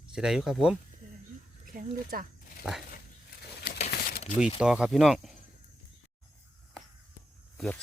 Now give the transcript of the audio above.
เสียดายอยู่ครับผม แข็งอยู่จ้ะ ไป ลุยต่อครับพี่น้อง เกือบ